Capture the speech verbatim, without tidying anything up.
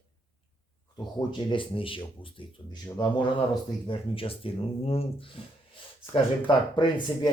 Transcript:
Хто хоче, десь нижче опустити собі, що, да, може наростити верхню частину. Ну, скажімо так, в принципі.